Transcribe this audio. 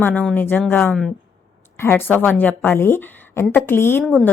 మనం నిజంగా hats off అని చెప్పాలి. ఎంత క్లీన్గా ఉందో.